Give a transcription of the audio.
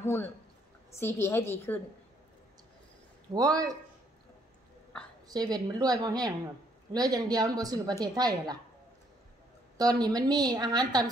หุ้น CP ให้ดีขึ้น โว้ย เซเว่นมันรวยพอแห้งน่ะ เหลืออย่างเดียวมันบ่ซื้อประเทศไทยหั่นล่ะ ตอนนี้มันมีอาหารตาม